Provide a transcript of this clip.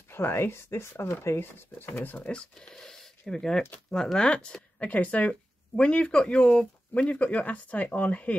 Place this other piece, let's put something like this. Here we go, like that. Okay, so when you've got your acetate on here,